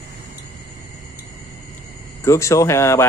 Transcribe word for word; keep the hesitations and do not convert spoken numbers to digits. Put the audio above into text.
Cước số ba.